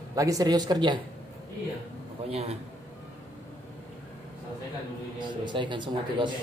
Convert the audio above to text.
Lagi serius kerja? Iya. Pokoknya selesaikan dulu ini. Selesaikan semua tugas.